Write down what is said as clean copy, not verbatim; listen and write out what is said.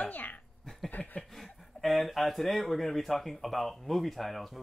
And today we're going to be talking about movie titles.